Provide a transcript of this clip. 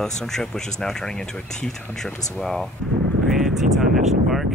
Yellowstone trip, which is now turning into a Teton trip as well. Grand Teton National Park.